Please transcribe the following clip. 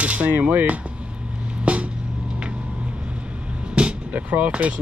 The same way. The crawfish